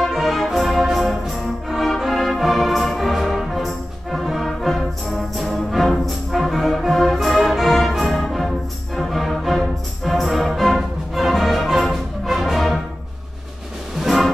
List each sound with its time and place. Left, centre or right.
0.0 s music: centre
13.9 s music: centre